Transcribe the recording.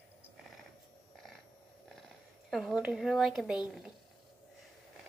I'm holding her like a baby.